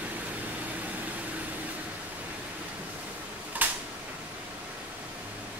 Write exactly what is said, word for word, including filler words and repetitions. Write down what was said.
(no speech)